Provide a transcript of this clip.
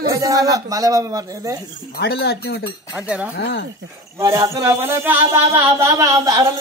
ఆడలో అట్నే ఉంటది. అంతేనా? మరి అసలు బాబా బాబా.